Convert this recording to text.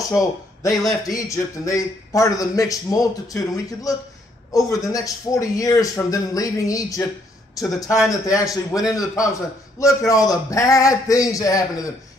So they left Egypt and they part of the mixed multitude. And we could look over the next 40 years from them leaving Egypt to the time that they actually went into the promised land. Look at all the bad things that happened to them.